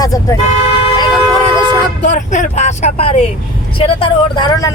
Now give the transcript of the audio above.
হাজার টাকা। এখন ওরা যে সব ধরনের ভাষা পারে সেটা তার ওর ধারণা।